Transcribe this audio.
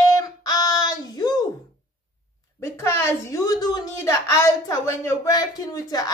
on you. Because you do need an altar when you're working with your